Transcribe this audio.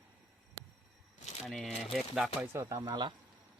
आणि हे एक दाखवायचं होतं मला.